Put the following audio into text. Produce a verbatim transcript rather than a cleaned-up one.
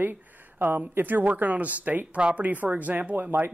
Um, if you're working on a state property, for example, it might